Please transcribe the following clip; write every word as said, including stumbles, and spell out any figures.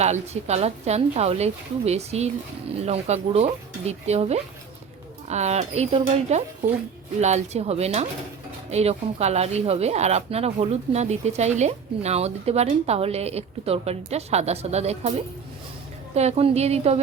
লালচে কালার চান তাহলে একটু বেশি লঙ্কা গুঁড়ো দিতে হবে। আর এই তরকারিটা খুব লালচে হবে না, এই রকম কালারই হবে। আর আপনারা হলুদ না দিতে চাইলে নাও দিতে পারেন, তাহলে একটু তরকারিটা সাদা সাদা দেখাবে। তো এখন দিয়ে দিতে হবে।